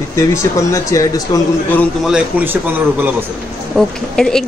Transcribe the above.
2350ची आहे, डिस्काउंट करून तुम्हाला 1915 रुपयाला बसेल. ओके, एक.